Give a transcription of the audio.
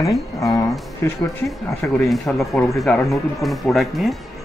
এখানেই শেষ করছি। আশা করি ইনশাআল্লাহ পরবর্তীতে আরও নতুন কোনো প্রোডাক্ট নিয়ে।